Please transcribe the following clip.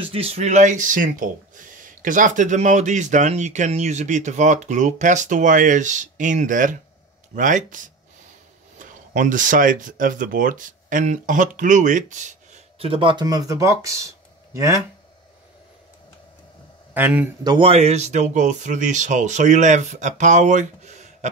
This relay simple, because after the mod is done, you can use a bit of hot glue, pass the wires in there, right, on the side of the board, and hot glue it to the bottom of the box, yeah, and the wires, they'll go through this hole. So you'll have a power